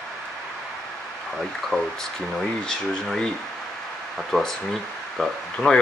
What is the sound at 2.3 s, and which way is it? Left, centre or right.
Speech, centre.